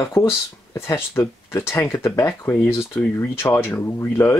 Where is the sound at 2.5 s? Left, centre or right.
Centre.